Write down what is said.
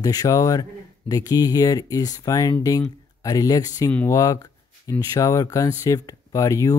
The shower. The key here is finding a relaxing walk in shower concept for you.